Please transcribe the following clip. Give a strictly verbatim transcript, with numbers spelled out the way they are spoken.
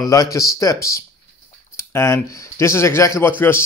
Like steps. And this is exactly what we are